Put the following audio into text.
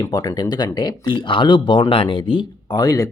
Important, ఎందుకంటే ఈ ఆలు బోండా అనేది ఆయిల్.